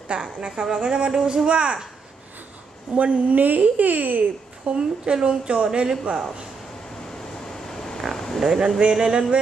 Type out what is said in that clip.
ต่างๆนะครับ เราก็จะมาดูซิว่า วันนี้ผมจะลงจอดได้หรือเปล่า เลยรันเวย์เลยรันเวย์